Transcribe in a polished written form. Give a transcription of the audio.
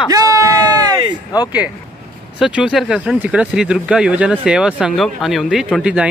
Okay, so చూసారు కదా friends, ఇక్కడ శ్రీ దుర్గా యువజన సేవా సంఘం అని ఉంది. 29.